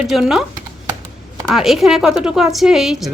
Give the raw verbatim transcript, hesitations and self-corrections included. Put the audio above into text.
জন্য। আর এখানে কতটুকু আছে এই?